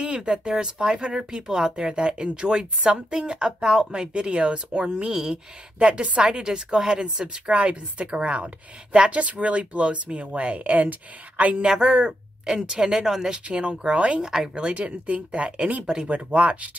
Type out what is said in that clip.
That there's 500 people out there that enjoyed something about my videos or me that decided to just go ahead and subscribe and stick around. That just really blows me away. And I never intended on this channel growing. I really didn't think that anybody would watch.